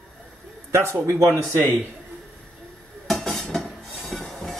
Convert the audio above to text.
That's what we want to see.